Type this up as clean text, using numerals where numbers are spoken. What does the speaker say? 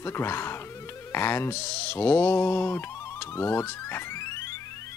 The ground and soared towards heaven.